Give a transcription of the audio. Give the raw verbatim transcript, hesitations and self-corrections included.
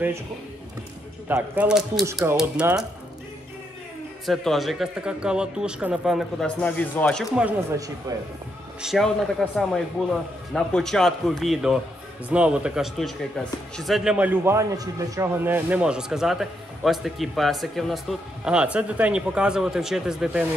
Так, калатушка одна. Це теж якась така калатушка, напевне, кудись на візочок можна зачепити. Ще одна така сама, як була на початку відео. Знову така штучка якась. Чи це для малювання, чи для чого, не, не можу сказати. Ось такі песики в нас тут. Ага, це дитині показувати, вчити з дитиною.